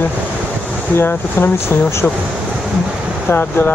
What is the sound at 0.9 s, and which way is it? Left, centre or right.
Speech, left.